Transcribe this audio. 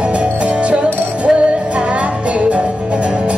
Trouble's what I do.